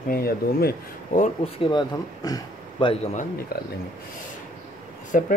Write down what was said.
में या दो में, और उसके बाद हम y का मान निकाल लेंगे। सेपरेट।